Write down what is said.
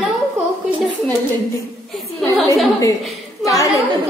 കോക്കിന്റെ സ്മെല്ലുണ്ട്.